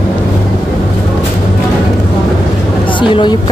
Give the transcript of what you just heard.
4 โล